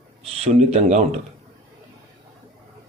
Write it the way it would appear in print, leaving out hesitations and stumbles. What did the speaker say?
సున్నితంగా ఉంటుంది.